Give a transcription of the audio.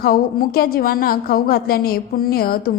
मुक्या जीवांना खाऊ घातल्याने पुण्य.